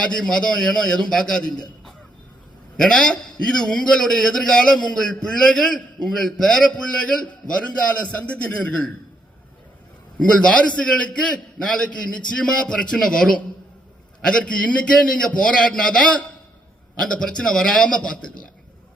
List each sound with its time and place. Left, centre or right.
0.1 s a man's voice: centre
2.7 s a man's voice: centre
10.2 s a man's voice: centre